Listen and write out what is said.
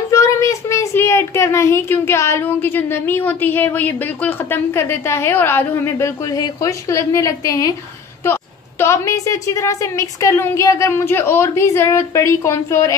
Cornflour हमें इसमें इसलिए ऐड करना है क्योंकि आलूओं की जो नमी होती है वो ये बिल्कुल ख़त्म कर देता है और आलू हमें बिल्कुल ही खुश्क लगने लगते हैं। तो अब मैं इसे अच्छी तरह से मिक्स कर लूँगी। अगर मुझे और भी ज़रूरत पड़ी कॉर्नफ्लोर।